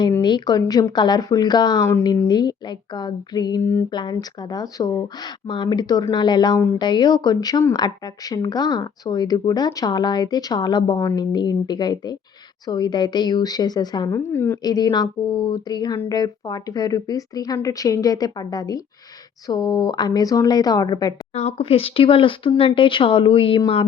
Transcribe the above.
కొంచెం కలర్ఫుల్గా ఉండింది. Like green plants కదా, సో మామిడి తోరణాలు ఎలా ఉంటాయో కొంచెం అట్రాక్షన్గా, సో ఇది కూడా చాలా అయితే చాలా బాగుండింది ఇంటికైతే. సో ఇదైతే యూస్ చేసేసాను. ఇది నాకు 345 రూపీస్, 300 చేంజ్ అయితే పడ్డది. సో అమెజాన్లో అయితే ఆర్డర్ పెట్టాను. నాకు ఫెస్టివల్ వస్తుందంటే చాలు ఈ మామిడి.